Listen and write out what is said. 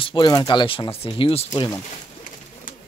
পরিমাণ কালেকশন আছে, হিউজ পরিমাণ।